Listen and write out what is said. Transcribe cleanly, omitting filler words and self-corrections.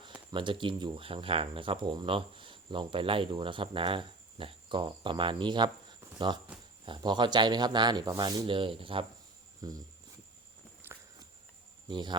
มันจะกินอยู่ห่างๆนะครับผมเนาะลองไปไล่ดูนะครับนะก็ประมาณนี้ครับเนาะ พอเข้าใจไหมครับนะนี่ประมาณนี้เลยนะครับ นี่ครับ